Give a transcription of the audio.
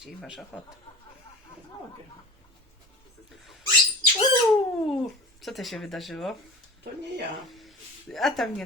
Masz ochotę. Mogę. Uuu, co to się wydarzyło? To nie ja. A tam nie.